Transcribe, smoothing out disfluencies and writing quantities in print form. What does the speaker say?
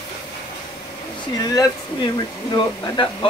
She left me with no other.